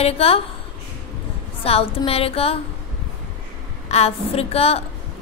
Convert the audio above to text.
America, South America, Africa.